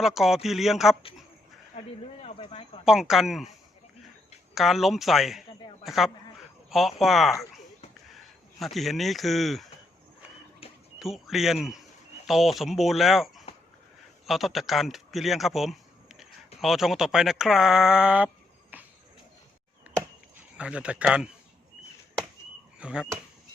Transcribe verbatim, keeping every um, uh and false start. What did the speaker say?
มะละกอพี่เลี้ยงครับ เอาดินหรือเอาใบไม้ก่อน ป้องกันการล้มใส่นะครับ เพราะว่าหน้าที่เห็นนี้คือ ทุเรียนโตสมบูรณ์แล้ว เราต้องจัดการพี่เลี้ยงครับผม รอชมกันต่อไปนะครับ เราจะจัดการนะครับ